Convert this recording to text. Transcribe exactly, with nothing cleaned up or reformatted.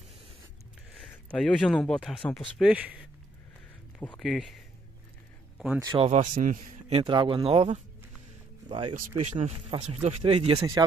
Aí hoje eu não boto ração pros peixes, porque quando chove assim, entra água nova. Aí os peixes não passam uns dois, três dias sem se